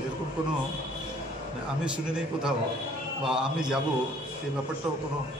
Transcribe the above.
এরকম কোনো আমি শুনিনি কোথাও, বা আমি যাব এই ব্যাপারটাও কোনো।